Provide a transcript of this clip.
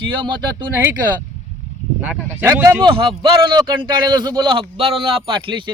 ચિયોમાં તો તું નહીં કે. ના કાકા. નકર હું હબ્બારોનો કંટાળેલો છું, બોલો, હબ્બારોનો આ પાટલી.